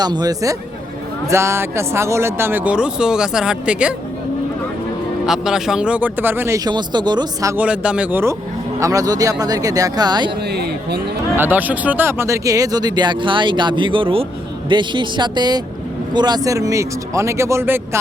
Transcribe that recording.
দাম হয়েছে, যা একটা ছাগলের দামে গরু চৌগাছার হাট থেকে আপনারা সংগ্রহ করতে পারবেন এই সমস্ত গরু, ছাগলের দামে গরু। আমরা যদি আপনাদেরকে দেখাই, দর্শক শ্রোতা, আপনাদেরকে যদি দেখাই গাভী গরু দেশির সাথে কুরাসের মিক্সড, অনেকে বলবে।